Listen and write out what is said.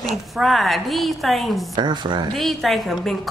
Be fried. These things air fried. These things have been